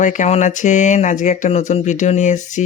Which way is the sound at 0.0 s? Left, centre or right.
Left.